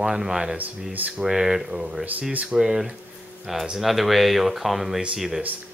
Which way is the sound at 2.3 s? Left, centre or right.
Right.